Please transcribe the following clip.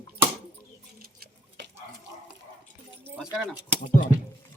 నమస్కారం.